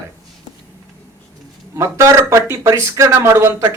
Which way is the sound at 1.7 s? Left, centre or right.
Right.